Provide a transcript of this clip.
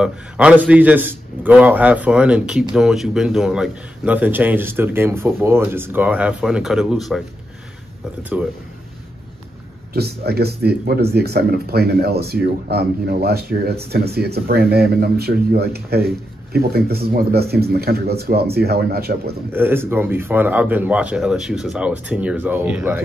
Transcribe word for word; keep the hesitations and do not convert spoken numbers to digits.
Honestly, just go out, have fun, and keep doing what you've been doing. Like, nothing changed. It's still the game of football, and just go out, have fun, and cut it loose. Like, nothing to it. Just, I guess, the what is the excitement of playing in L S U? Um, you know, last year it's Tennessee. It's a brand name, and I'm sure you like, hey, people think this is one of the best teams in the country. Let's go out and see how we match up with them. It's gonna be fun. I've been watching L S U since I was ten years old. Yeah. Like,